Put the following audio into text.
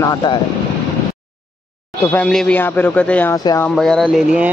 आता है। तो फैमिली भी यहाँ पे रुके थे, यहाँ से आम वगैरह ले लिए हैं।